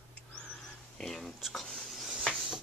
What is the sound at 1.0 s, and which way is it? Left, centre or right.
Speech, centre.